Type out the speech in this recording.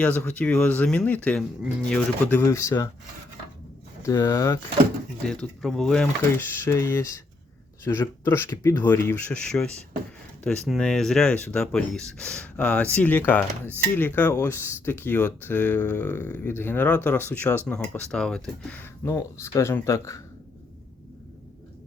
Я захотів його замінити, я вже подивився. Так, де тут проблемка ще є? Це вже трошки підгорівше щось. Тобто не зря я сюди поліз. А ціль яка? Ціль яка ось такі от від генератора сучасного поставити. Ну, скажімо так.